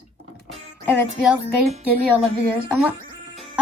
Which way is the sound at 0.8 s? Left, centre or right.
Centre.